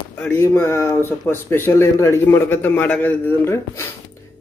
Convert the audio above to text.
ಅಡುಗೆ ಸ್ವಲ್ಪ ಸ್ಪೆಷಲ್ ಏನಾರ ಅಡುಗೆ ಮಾಡ್ಕಂತ ಮಾಡಾಕತ್ತಿದ್ದೇನೆ ರೀ.